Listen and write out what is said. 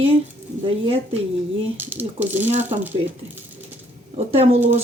І даєте її козенятам пити. Оте молоко.